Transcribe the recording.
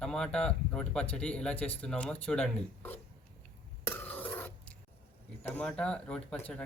టమాటా రోటి పచ్చడి ఎలా చేస్తున్నామో చూడండి. ఈ టమాటా రోటి పచ్చడి.